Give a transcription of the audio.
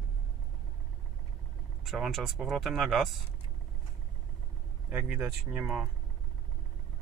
Przełączam z powrotem na gaz. Jak widać, nie ma.